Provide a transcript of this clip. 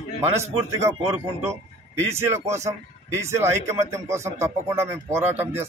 మనస్ఫూర్తిగా కోరుకుంటూ బీసీల కోసం, బీసీల ఐకమత్యం కోసం తప్పకుండా మేము పోరాటం చేస్తాం.